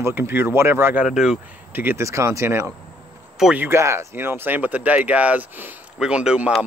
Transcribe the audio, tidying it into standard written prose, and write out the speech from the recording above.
A computer, whatever I got to do to get this content out for you guys, you know what I'm saying? But today, guys, we're gonna do my